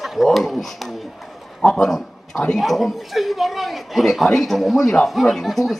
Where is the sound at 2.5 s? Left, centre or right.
Centre.